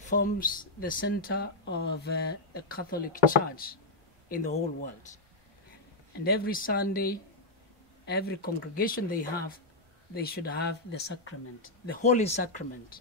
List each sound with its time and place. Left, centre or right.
0.0 s speech: centre
6.2 s speech: centre